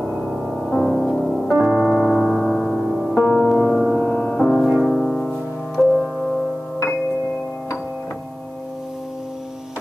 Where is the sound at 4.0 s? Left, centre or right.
Centre.